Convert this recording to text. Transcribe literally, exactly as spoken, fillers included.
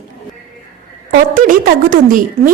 ఒత్తిడి తగ్గుతుంది. మీ.